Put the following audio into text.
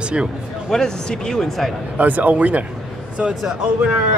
You. What is the CPU inside? It's Allwinner. So it's an Allwinner.